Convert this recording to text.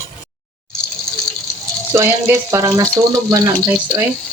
So ayan guys, parang nasunog man na guys, oy.